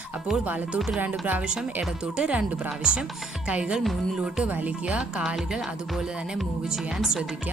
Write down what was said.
അപ്പോൾ വലത്തോട്ട് 2 പ്രാവശ്യം, ഇടത്തോട്ട് 2 പ്രാവശ്യം. കൈകൾ മുന്നിലോട്ട് വലിക്കുക, കാലുകൾ അതുപോലെ തന്നെ മൂവ് ചെയ്യാൻ ശ്രദ്ധിക്കുക.